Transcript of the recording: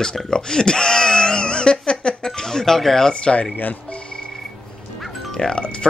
Just gonna go. Okay, let's try it again. Yeah,